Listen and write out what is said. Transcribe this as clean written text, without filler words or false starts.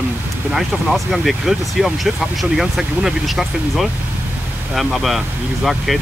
Bin eigentlich davon ausgegangen, der grillt es hier auf dem Schiff. Hab mich schon die ganze Zeit gewundert, wie das stattfinden soll. Aber wie gesagt, Kate